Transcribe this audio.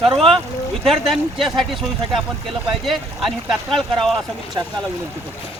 सर्व विद्यार्थ्यांच्यासाठी सोयीसाठी आपण केलं पाहिजे आणि हे तात्काळ करावं असं मी शासनाला विनंती करतो.